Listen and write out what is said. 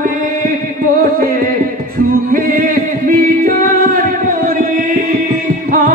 বসে সুখে বিচার করি।